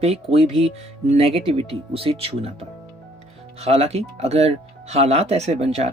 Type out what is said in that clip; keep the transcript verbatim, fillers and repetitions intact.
पे कोई भी नेगेटिविटी उसे छू ना पाए। हालांकि अगर हालात ऐसे बन जाते।